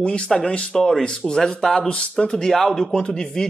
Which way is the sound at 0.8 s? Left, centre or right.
Centre.